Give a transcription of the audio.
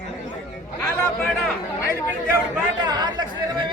కాలాపాడ మైలిపల్లి దేవుడి పాట 6,20,000.